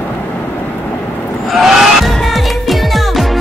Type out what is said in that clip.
Now if you know.